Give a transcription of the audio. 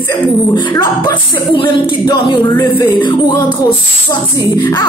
Pou ou. Lè w panse ou menm ki dòmi ou leve, ou rantre ou sòti. Ah.